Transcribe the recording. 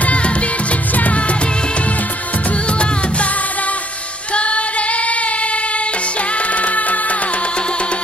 Kuat pada Koresia.